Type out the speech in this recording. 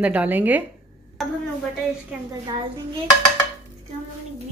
अंदर डालेंगे। अब हम लोग बटर इसके अंदर डाल देंगे। हम लोगों ने।